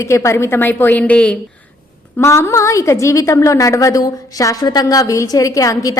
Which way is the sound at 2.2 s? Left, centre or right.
Left.